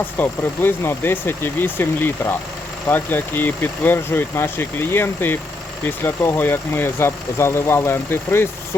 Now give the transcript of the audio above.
Приблизно 10,8 літра. Так як і підтверджують наші клієнти, після того, як ми заливали антифриз,